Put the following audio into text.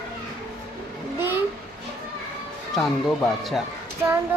D. चांदोबाच्या. Chando.